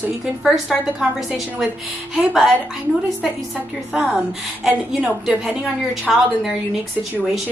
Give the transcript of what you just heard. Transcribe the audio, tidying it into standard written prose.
So you can first start the conversation with, hey bud, I noticed that you suck your thumb. And you know, depending on your child and their unique situation,